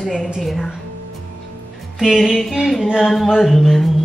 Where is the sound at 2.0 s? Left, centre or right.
Centre.